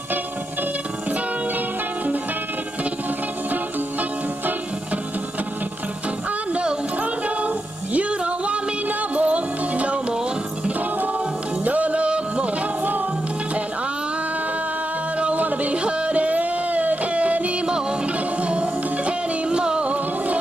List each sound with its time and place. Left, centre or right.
7.0 s music: right
11.6 s music: right
15.1 s music: right